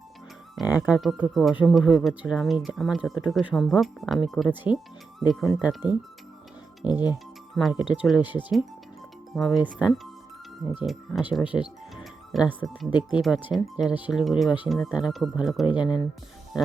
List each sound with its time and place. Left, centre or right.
0.8 s speech: centre
6.8 s speech: centre
7.5 s speech: centre
11.5 s speech: centre
12.3 s speech: centre
12.9 s speech: centre
13.2 s speech: centre
15.6 s speech: centre